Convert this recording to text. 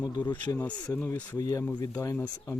Доручи нас, Синові своєму віддай нас. Амінь.